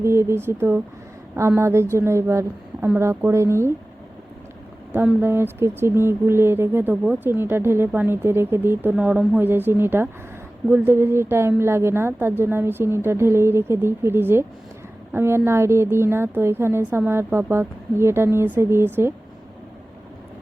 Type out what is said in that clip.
দিয়ে দিয়েছি। তো আমাদের জন্য এবার আমরা করে নিই। তো আমরা আজকে চিনি গুলিয়ে রেখে দেবো। চিনিটা ঢেলে পানিতে রেখে দিই, তো নরম হয়ে যায় চিনিটা, গুলতে বেশি টাইম লাগে না, তার জন্য আমি চিনিটা ঢেলেই রেখে দিই ফ্রিজে, আমি আর নাড়িয়ে দিই না। তো এখানে আমার পাপা ইয়েটা নিয়ে এসে দিয়েছে।